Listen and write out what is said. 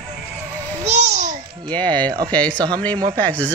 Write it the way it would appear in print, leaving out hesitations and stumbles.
Yeah. Yeah, okay, so how many more packs? Is